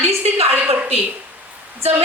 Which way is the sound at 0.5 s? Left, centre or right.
Right.